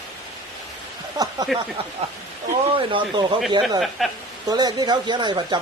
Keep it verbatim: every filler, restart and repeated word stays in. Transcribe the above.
โอ้ยเนาะตัวเขาเขียนน่ะตัวเลขที่เขาเขียนให้ประจำ